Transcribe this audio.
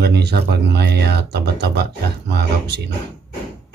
Longganisa pag may taba-taba siya mga kakusina.